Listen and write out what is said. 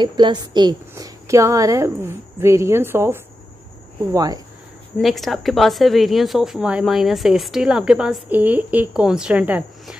Plus ए क्या आ रहा है, variance of Y। Next आपके पास है variance of y minus a। Still आपके पास ए एक कांस्टेंट है।